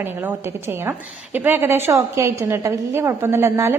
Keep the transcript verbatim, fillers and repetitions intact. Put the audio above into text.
പണികളും ഒറ്റയ്ക്ക് ചെയ്യണം. ഇപ്പോൾ ഏകദേശം ഓക്കെ ആയിട്ടുണ്ട് കേട്ടോ, വലിയ കുഴപ്പമൊന്നുമില്ല. എന്നാലും.